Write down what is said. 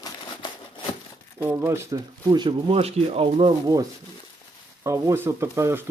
О, бачите, куча бумажки, а у нам ось. А ось от така штука.